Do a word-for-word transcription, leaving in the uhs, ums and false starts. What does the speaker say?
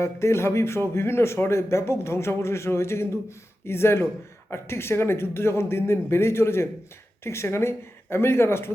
Tel Aviv সহ বিভিন্ন শহরে ব্যাপক ধ্বংসাবশেষ হয়েছে কিন্তু ইসরায়েলও। আর ঠিক সেখানে যুদ্ধ যখন দিন দিন বেড়েই চলেছে, ঠিক সেখানেই আমেরিকার রাষ্ট্রপতি।